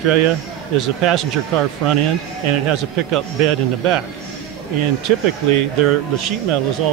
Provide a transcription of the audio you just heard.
Estrella is a passenger car front end, and it has a pickup bed in the back. And typically, the sheet metal is all